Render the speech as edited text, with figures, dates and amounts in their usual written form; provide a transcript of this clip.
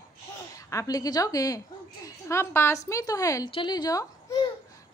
आप लेके जाओगे? हाँ, पास में ही तो है, चले जाओ।